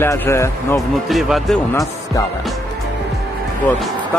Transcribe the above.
Пляже, но внутри воды у нас скалы. Вот.